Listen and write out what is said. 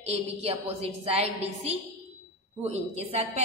AB की opposite side DC वो इनके साथ।